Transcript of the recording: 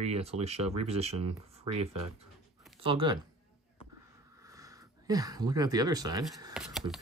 Tilting shove, reposition, free effect. It's all good. Yeah, looking at the other side, we've